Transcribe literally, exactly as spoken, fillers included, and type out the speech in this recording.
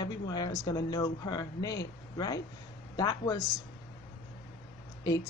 Everywhere is gonna know her name, right? That was eighteen.